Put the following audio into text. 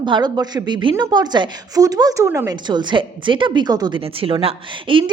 ভারতবর্ষের বিভিন্ন পর্যায়ে ফুটবল টুর্নামেন্ট চলছে, যেটা বিগত দিনে ছিল না।